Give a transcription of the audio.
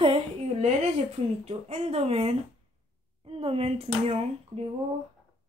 이거 레레 제품 있죠. 엔더맨 2명, 그리고.